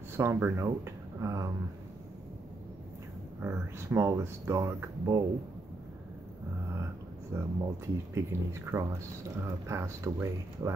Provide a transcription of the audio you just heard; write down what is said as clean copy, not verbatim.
Somber note, our smallest dog, Bo, the Maltese Pekinese cross, passed away